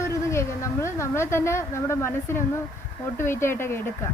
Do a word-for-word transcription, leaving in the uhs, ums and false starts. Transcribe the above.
ഒരു ഇതും കേൾക്കുക. നമ്മൾ നമ്മളെ തന്നെ നമ്മുടെ മനസ്സിനൊന്ന് മോട്ടിവേറ്റ് ആയിട്ടൊക്കെ എടുക്കുക.